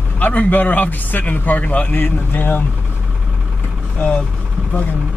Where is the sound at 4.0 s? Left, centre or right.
Left.